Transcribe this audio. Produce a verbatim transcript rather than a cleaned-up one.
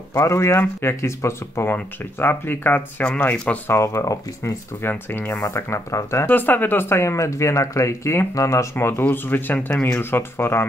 Paruje, w jaki sposób połączyć z aplikacją, no i podstawowy opis, nic tu więcej nie ma tak naprawdę. W zestawie dostajemy dwie naklejki na nasz moduł z wyciętymi już otworami.